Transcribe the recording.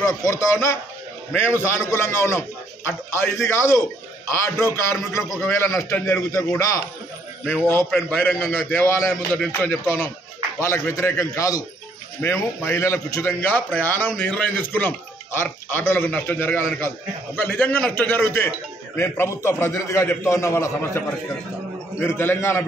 కోరుతా ఉన్నా, మేము సానుకూలంగా ఉన్నాం. ఇది కాదు, ఆటో కార్మికులకు ఒకవేళ నష్టం జరిగితే కూడా మేము ఓపెన్ బహిరంగంగా దేవాలయం ముందు నిల్చొని చెప్తా ఉన్నాం, వాళ్ళకి వ్యతిరేకం కాదు. మేము మహిళలకు ఉచితంగా ప్రయాణం నిర్ణయం తీసుకున్నాం. ఆటోలకు నష్టం జరగాలని కాదు. ఒక నిజంగా నష్టం జరిగితే మేము ప్రభుత్వ ప్రతినిధిగా చెప్తా ఉన్నాం, వాళ్ళ సమస్య పరిష్కరిస్తాం. మీరు తెలంగాణ.